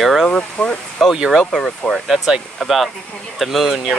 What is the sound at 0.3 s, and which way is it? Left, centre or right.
Speech, left.